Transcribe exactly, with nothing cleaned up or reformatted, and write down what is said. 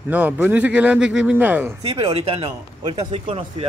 No, pero no dice que le han discriminado. Sí, pero ahorita no. Ahorita soy conocida.